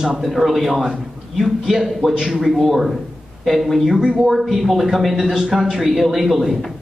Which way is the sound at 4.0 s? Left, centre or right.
Centre.